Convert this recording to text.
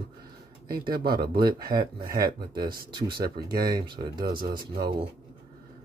Ain't that about a blip, hat and a hat, but that's two separate games, so it does us no